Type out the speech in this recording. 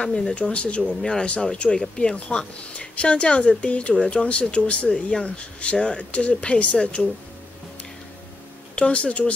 面的装饰珠，我们要来稍微做一个变化。像这样子，第一组的装饰珠是一样，12就是配色珠，装饰珠。